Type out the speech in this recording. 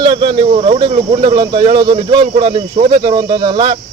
ನೀವು ರೌಡಿಗಳು, ಗೂಂಡಗಳು ಅಂತ ಹೇಳೋದು ನಿಜವಾಗ್ಲೂ ಕೂಡ ನಿಮ್ಗೆ ಶೋಭೆ ತರುವಂಥದ್ದಲ್ಲ.